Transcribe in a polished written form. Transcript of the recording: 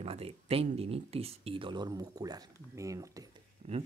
De tendinitis y dolor muscular. Miren ustedes.